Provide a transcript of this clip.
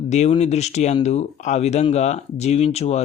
దేవుని దృష్టి అందు ఆ విధంగా జీవించువారు.